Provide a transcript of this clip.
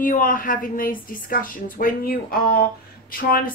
You are having these discussions, when you are trying to